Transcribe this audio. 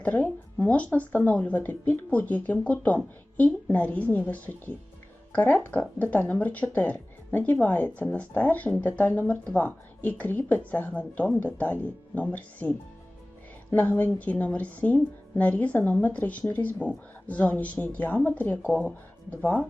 3 можна встановлювати під будь-яким кутом і на різній висоті. Каретка, деталь номер 4, надівається на стержень деталь номер 2 і кріпиться гвинтом деталі номер 7. На гвинті номер 7 нарізано метричну різьбу, зовнішній діаметр якого 2.